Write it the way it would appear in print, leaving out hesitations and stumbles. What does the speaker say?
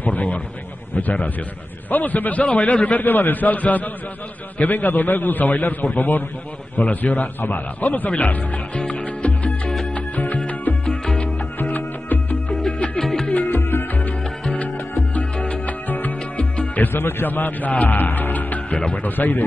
Por favor. Muchas gracias. Vamos a empezar a bailar el primer tema de salsa. Que venga Don Agus a bailar, por favor, con la señora Amada. Vamos a bailar. Esta noche Amanda de la Buenos Aires.